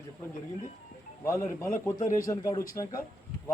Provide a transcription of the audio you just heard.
చెప్పడం జరిగింది. వాళ్ళ మళ్ళీ కొత్త రేషన్ కార్డు వచ్చినాక.